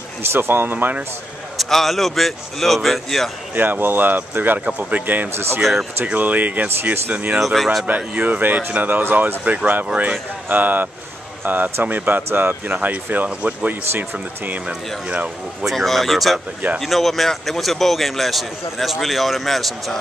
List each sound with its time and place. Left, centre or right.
0.2 s speech: right
1.6 s a man's voice: centre
3.5 s speech: right
5.6 s a man's voice: centre
6.1 s speech: right
7.3 s a man's voice: centre
8.2 s speech: right
9.4 s speech: right
12.2 s speech: right
12.7 s speech: right
15.0 s speech: right
15.7 s a man's voice: centre